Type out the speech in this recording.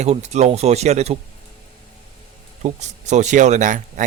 คุณลงโซเชียลได้ทุกโซเชียลเลยนะ